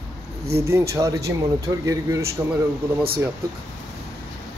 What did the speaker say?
7 inç harici monitör geri görüş kamera uygulaması yaptık.